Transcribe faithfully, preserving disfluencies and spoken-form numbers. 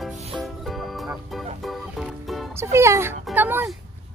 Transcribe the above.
Sophia, come on.